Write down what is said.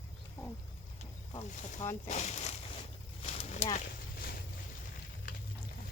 โอ้ กล้องสะท้อนแสง ยาก